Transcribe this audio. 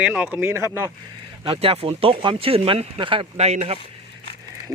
นออกก็มีนะครับเนาะหลังจากฝนตกความชื้นมันนะครับใดนะครับ